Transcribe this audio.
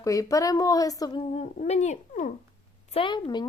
Перемоги мені, ну, це мені.